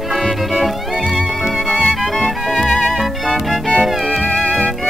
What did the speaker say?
(no speech)